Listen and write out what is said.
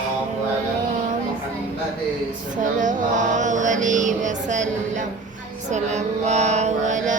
മുഹമ്മദ് സല്ലല്ലാഹു അലൈഹി വസല്ലം. സല്ലല്ലാഹു അലാ.